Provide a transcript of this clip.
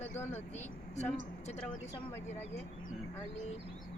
दोन होती, छत्रपती संभाजीराजे आणि.